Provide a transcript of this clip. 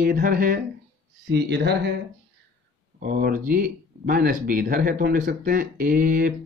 इधर है, सी इधर है और जी माइनस बी इधर है, तो हम लिख सकते हैं ए।